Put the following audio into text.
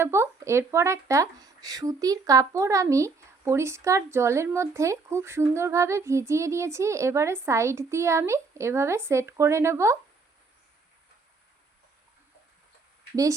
নেব। এরপর একটা সুতির কাপড় আমি পরিষ্কার জলের মধ্যে খুব সুন্দরভাবে ভিজিয়ে নিয়েছি। এবারে সাইড দিয়ে আমি এভাবে সেট করে নেব। বেশি।